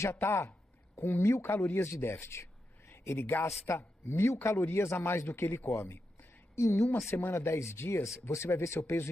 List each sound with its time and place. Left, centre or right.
0.1 s speech: left
3.2 s speech: left
3.6 s speech: left
7.1 s speech: left
7.3 s speech: left